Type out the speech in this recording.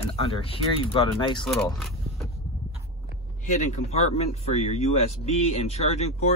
And under here, you've got a nice little hidden compartment for your USB and charging port.